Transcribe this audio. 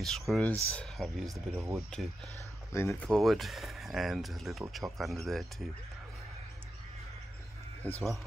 Screws. I've used a bit of wood to lean it forward and a little chock under there too as well.